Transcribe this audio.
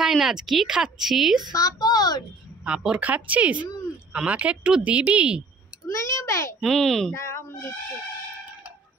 সাইনাজ, কি খাচ্ছিস? পাপড়। পাঁপড় খাচ্ছিস? আমাকে একটু দিবি? তুমি নেবে? হুম। দাঁড়াও, আমি দিচ্ছি।